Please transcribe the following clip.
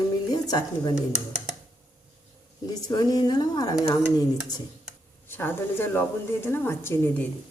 মিলিয়ে চাটনি বানিয়ে নেব। লিচুও নিয়ে নিলাম আর আমি আম নিয়ে নিচ্ছি। স্বাদ অনুযায়ী লবণ দিয়ে দিলাম আর চিনি দিয়ে দিচ্ছি।